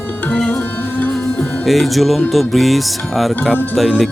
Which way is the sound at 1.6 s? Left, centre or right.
Centre.